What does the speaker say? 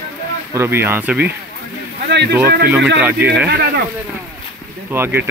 और अभी यहाँ से भी 2 किलोमीटर आगे है, तो आगे।